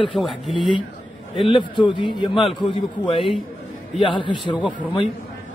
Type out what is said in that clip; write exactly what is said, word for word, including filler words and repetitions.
Dalkan waxgeliyey ee laftoodii iyo maalkoodiiba ku waayey ayaa halkan shir uga furmay.